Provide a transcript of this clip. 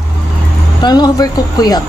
Parang na-overcook ko yata.